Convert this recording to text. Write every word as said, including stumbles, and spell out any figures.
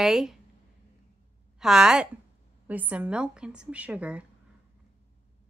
Hot with some milk and some sugar.